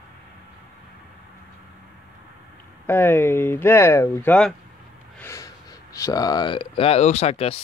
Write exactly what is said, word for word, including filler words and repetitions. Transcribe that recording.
Hey, there we go. So that looks like a